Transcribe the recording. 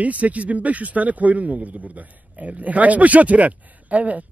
8500 tane koyunun olurdu burada. Evet. Kaçmış o tren. Evet.